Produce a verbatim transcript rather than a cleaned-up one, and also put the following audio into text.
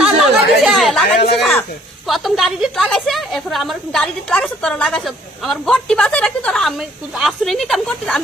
লাগাই দিছে, লাগাই দিছে না। প্রথম গাড়ি দিতে লাগাইছে, এরপরে আমার গাড়ি দিতে লাগাইছে, তোরা লাগাইছে। আমার ঘরটি বাঁচাই রাখতে তোরা, আমি আশ্রয় নিতাম করতে আমি।